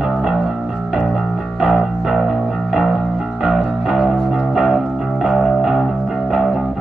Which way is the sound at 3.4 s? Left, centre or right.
Centre.